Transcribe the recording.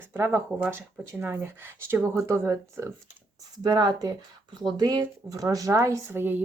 Справах, у ваших починаннях, що ви готові збирати плоди, врожай своєї.